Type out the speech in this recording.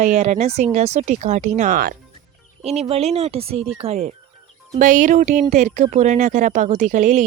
ரணசிங்க சுட்டிக்காட்டினார். இனி வெளிநாட்டு செய்திகள். பெய்ரூட்டின் தெற்கு புறநகர பகுதிகளில்